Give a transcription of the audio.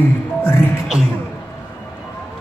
Riktning.